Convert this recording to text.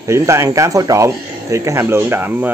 Thì chúng ta ăn cám phối trộn thì cái hàm lượng đạm.